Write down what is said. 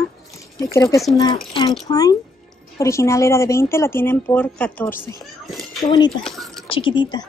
Creo que es una Anne Klein. Original era de 20, la tienen por 14. Qué bonita, chiquitita.